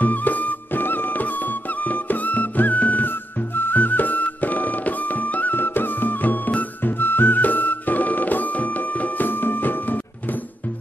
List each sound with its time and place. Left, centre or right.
0.0 s music: left